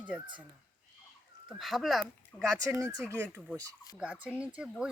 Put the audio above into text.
যাচ্ছে না। তো ভাবলাম গাছের নিচে গিয়ে একটু বসি। গাছের নিচে বসে।